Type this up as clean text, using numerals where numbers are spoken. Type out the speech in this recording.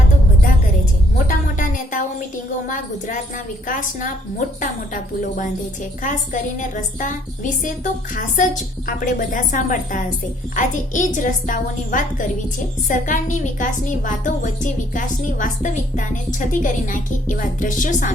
તો બધા કરે છે. મોટા મોટા નેતાઓ મિટિંગોમાં ગુજરાતના વિકાસના મોટા મોટા પુલો બાંધે છે. ખાસ કરીને રસ્તા વિશે તો ખાસ જ આપણે બધા સાંભળતા હશે. આજે એ જ રસ્તાઓની વાત કરવી છે. સરકારની વિકાસની વાતો વચ્ચે વિકાસની વાસ્તવિકતાને છતી કરી નાખી એવા દ્રશ્યો સામે.